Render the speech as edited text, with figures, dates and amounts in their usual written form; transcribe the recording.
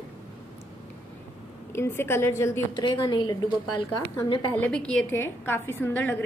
इनसे कलर जल्दी उतरेगा नहीं लड्डू गोपाल का। हमने पहले भी किए थे, काफ़ी सुंदर लग रहे।